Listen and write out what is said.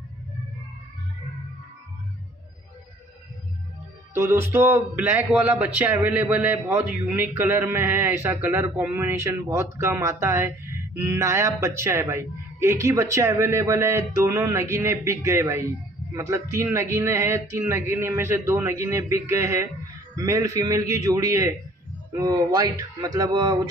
तो दोस्तों ब्लैक वाला बच्चा अवेलेबल है, बहुत यूनिक कलर में है, ऐसा कलर कॉम्बिनेशन बहुत कम आता है। नायाब बच्चा है भाई, एक ही बच्चा अवेलेबल है, दोनों नगीने बिक गए भाई, मतलब तीन नगीने हैं, तीन नगीने में से दो नगीने बिक गए हैं। मेल फीमेल की जोड़ी है, वो वाइट मतलब।